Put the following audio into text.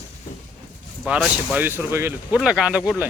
1222 रुपये गेले. कुठला कांदा कुठला आहे?